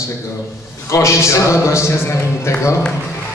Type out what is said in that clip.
Naszego gościa znamienitego.